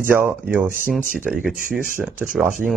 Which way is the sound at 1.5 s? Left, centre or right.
Right.